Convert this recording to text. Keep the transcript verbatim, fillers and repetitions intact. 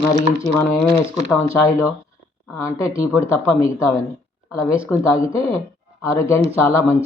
మరిగించి మనం ఏమేమి వేసుకుంటాం చాయ్లో అంటే టీ పొడి తప్ప మిగతావన్నీ అలా వేసుకుని తాగితే ఆరోగ్యానికి చాలా మంచిది.